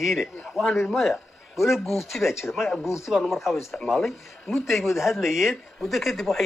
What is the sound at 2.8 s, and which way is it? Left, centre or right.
Speech, left.